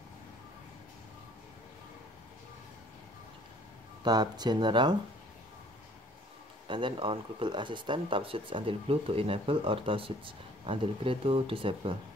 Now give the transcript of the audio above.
Tap General, and then on Google Assistant, tap switch until blue to enable or tap switch until gray to disable.